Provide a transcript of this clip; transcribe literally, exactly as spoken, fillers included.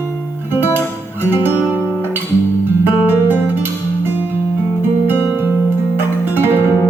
(no speech)